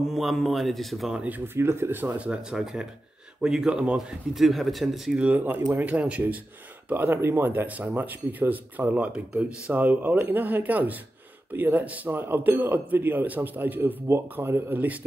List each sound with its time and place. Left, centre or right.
0.1 s speech: centre
1.4 s a man's voice: right
2.1 s speech: right
2.5 s speech: centre
4.4 s speech: centre
5.1 s speech: right
6.9 s a man's voice: right
7.6 s a man's voice: right